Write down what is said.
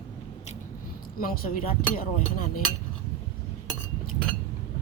มังสวิรัติที่อร่อยขนาดนี้